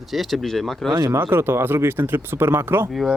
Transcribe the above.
Jeszcze bliżej, makro. A nie, makro to, a zrobiłeś ten tryb super makro? Zrobiłem.